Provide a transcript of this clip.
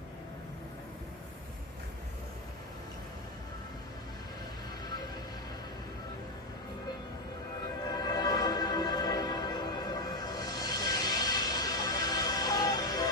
(no speech)